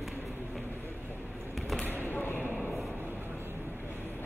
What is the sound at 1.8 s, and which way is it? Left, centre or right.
Basketball bounce, left.